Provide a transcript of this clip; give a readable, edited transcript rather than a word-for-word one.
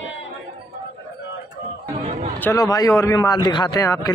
चलो भाई और भी माल दिखाते हैं आपके।